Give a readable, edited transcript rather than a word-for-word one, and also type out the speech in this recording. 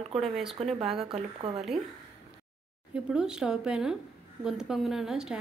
కూడా వేసుకొని బాగా కలుపుకోవాలి. ఇప్పుడు స్టవ్ పైన గుంత పొంగనాల స్టాండ్.